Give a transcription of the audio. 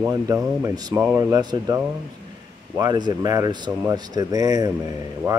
One dome and smaller, lesser domes? Why does it matter so much to them, man? Why